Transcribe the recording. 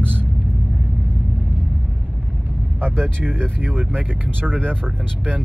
I bet you if you would make a concerted effort and spend